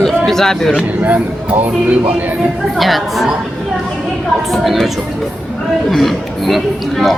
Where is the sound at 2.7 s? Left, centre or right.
Centre.